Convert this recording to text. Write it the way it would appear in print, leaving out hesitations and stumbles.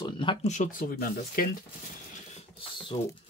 Und einen Hackenschutz, so wie man das kennt. So.